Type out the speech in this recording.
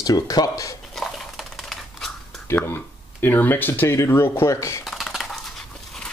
To a cup. Get them intermixitated real quick.